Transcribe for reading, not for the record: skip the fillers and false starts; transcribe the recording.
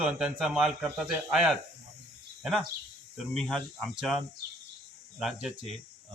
आणि त्यांचा माल करतात ते आयात, है ना? तर मी हा आमच्या राज्याचे.